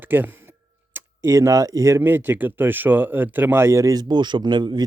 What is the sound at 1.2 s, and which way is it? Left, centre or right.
Speech, right.